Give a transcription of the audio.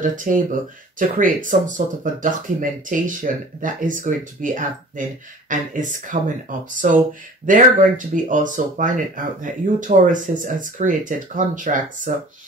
The table to create some sort of a documentation that is going to be happening and is coming up. So they're going to be also finding out that you Tauruses has created contracts.